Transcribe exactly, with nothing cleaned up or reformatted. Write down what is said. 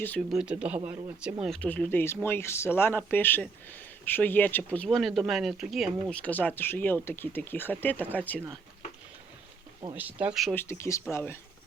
Собі будете договарюватися. Може, хтось з людей з моїх з села напише, що є, чи подзвонить до мене, тоді я можу сказати, що є отакі такі хати, така ціна. Ось так що ось такі справи.